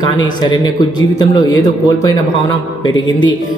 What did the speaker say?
కానీ శరణ్యకు జీవితంలో ఏదో కోల్పోయిన భావన పెరిగింది.